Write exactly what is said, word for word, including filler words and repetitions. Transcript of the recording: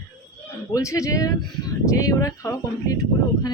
বলছে যে যেই ওরা খাওয়া কমপ্লিট করে ওখানে।